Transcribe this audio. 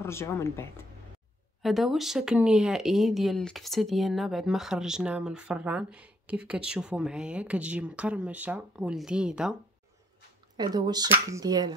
نرجعوا من بعد. هذا هو الشكل النهائي ديال الكفتة ديالنا بعد ما خرجناها من الفران. كيف كتشوفوا معايا كتجي مقرمشه ولذيذه. هذا هو الشكل ديالها.